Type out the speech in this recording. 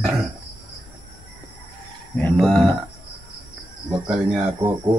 Ayan po muna. Bakal niya ako.